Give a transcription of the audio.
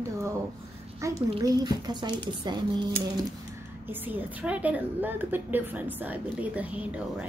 I believe, because I examine and you see the thread and a little bit different, so I believe the handle right.